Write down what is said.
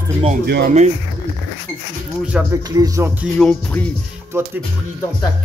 Tout le monde, you know what I mean? Faut que tu bouges avec les gens qui ont pris. Toi, t'es pris dans ta.